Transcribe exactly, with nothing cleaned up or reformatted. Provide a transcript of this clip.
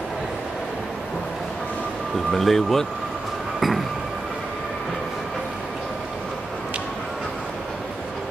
The Malay word.